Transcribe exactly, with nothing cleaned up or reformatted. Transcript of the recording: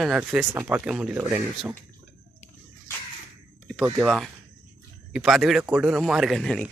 என்னோடய ஃபேஸ் நான் பார்க்க முடியல. ஒரு நிமிஷம். இப்போ ஓகேவா? இப்போ அதை விட கொடூரமாக இருக்கேன்னு நினைக்கிறேன்.